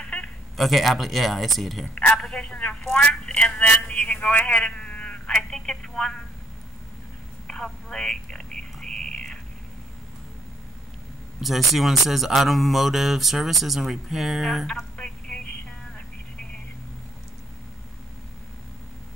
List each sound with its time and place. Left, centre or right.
0.0 s a sound: centre
0.6 s speech: centre
2.3 s speech: centre
3.3 s speech: centre
3.5 s speech: left
7.4 s a sound: centre
11.4 s speech: centre
14.7 s telephone: centre